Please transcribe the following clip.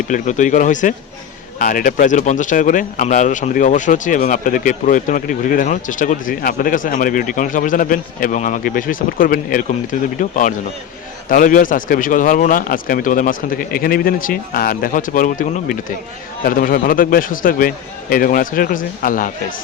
প্লেটগুলো তৈরি করা হয়েছে। আর এটা প্রাইস হলো 50 টাকা করে। আমরা আরও সামনের দিকে অগ্রসর হচ্ছি এবং আপনাদেরকে পুরো ইফতার মার্কেটটি ঘুরে ঘুরে দেখানোর চেষ্টা করতেছি। আপনাদের কাছে আমার এই ভিডিওটি কমেন্ট অবশ্যই জানাবেন এবং আমাকে বেশি বেশি সাপোর্ট করবেন এরকম নিত্য নতুন ভিডিও পাওয়ার জন্য। তাহলে ভিউয়ার্স, আজকে বেশি কথা পারবো না। আজকে আমি তোমাদের মাঝখান থেকে এখানেই বিদায় নিচ্ছি। আর দেখা হচ্ছে পরবর্তী কোনো ভিডিওতে। তাহলে তোমরা সবাই ভালো থাকবে, সুস্থ থাকবে। এইরকম আজকে শেষ করছি। আল্লাহ হাফেজ।